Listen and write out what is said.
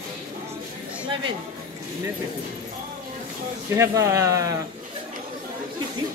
11. 11. You have a, excuse me?